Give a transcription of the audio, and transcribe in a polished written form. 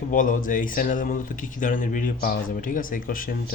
বলো যে এই চ্যানেলে মূলত কী কী ধরনের ভিডিও পাওয়া যাবে, ঠিক আছে? এই কোশ্চেনটা।